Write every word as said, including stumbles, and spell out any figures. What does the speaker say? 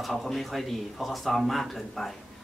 เขาก็ไม่ค่อยดี เพราะเขาซ้อมมากเกินไป